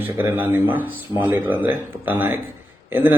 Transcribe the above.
ವೀಕ್ಷಕರೇ, ನಾನು ನಿಮ್ಮ ಸ್ಮಾಲ್ ಲೀಡರ್ ಅಂದರೆ ಪುಟ್ಟ ನಾಯಕ್. ಎಂದಿನ.